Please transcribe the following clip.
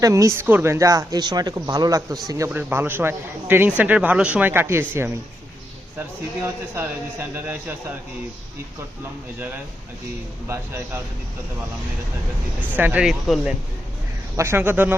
Miss করবেন যা এই সময়টা খুব ভালো লাগতো, সিঙ্গাপুরের ভালো সময়, ট্রেনিং সেন্টারের ভালো সময় কাটিয়েছি আমি। স্যার স্মৃতি হচ্ছে স্যার এই যে সেন্টারে এসে স্যার কি ঈদ করলাম এই জায়গায় আর কি, বাসায় কারোর সাথে ঈদ করতে পারলাম না, এটা স্যার একটা স্মৃতি হিসেবে সেন্টারে ঈদ করলেন। অসংখ্য ধন্যবাদ।